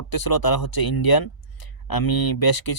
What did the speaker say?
করতেছিল তারা হচ্ছে ইন্ডিয়ান। আমি বেশ কিছু।